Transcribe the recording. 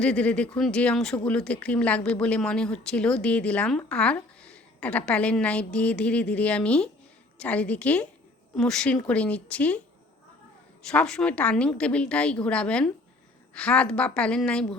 ধীরে ধীরে দেখুন যে অংশগুলোতে ক্রিম লাগবে বলে মনে হচ্ছিল দিয়ে দিলাম। আর একটা প্যালেন নাইফ দিয়ে ধীরে ধীরে আমি চারিদিকে মসৃণ করে নিচ্ছি। সবসময় টার্নিং টেবিলটাই ঘোরাবেন, হাত বা প্যালেন নাইফ।